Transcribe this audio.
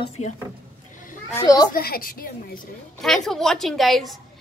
Off here. So the HDMI, right? Thanks for watching, guys.